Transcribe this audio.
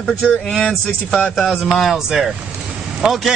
Temperature and 65,000 miles there. Okay.